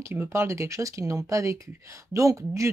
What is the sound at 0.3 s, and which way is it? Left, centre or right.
Speech, right.